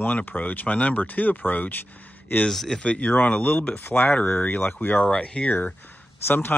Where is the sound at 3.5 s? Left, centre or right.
Left.